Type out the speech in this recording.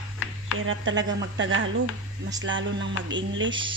Hirap talaga magtagalog, mas lalo nang mag-English.